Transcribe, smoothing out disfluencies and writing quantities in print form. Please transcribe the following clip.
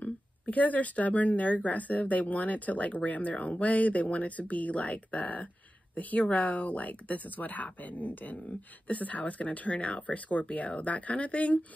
Because they're stubborn, they're aggressive, they want it to like ram their own way. They want it to be like the hero, like this is what happened and this is how it's going to turn out for Scorpio, that kind of thing.